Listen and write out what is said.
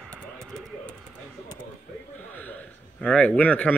All right, winner coming.